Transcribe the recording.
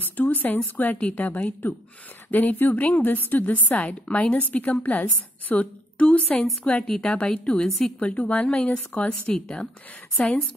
2 sin square theta by 2. Then if you bring this to this side, minus become plus, so 2 sin square theta by 2 is equal to 1 minus cos theta. Sin